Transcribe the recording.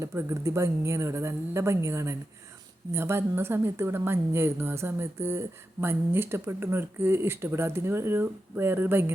പ്രകൃതി ഭംഗിയാണ് ഇവിടെ, നല്ല ഭംഗി കാണാൻ. ഞാൻ വന്ന സമയത്ത് ഇവിടെ മഞ്ഞായിരുന്നു. ആ സമയത്ത് മഞ്ഞ് ഇഷ്ടപ്പെടുന്നവർക്ക് ഇഷ്ടപ്പെടും, അതിന് ഒരു വേറൊരു ഭംഗി.